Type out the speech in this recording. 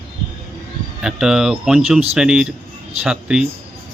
একটা পঞ্চম শ্রেণীর ছাত্রী।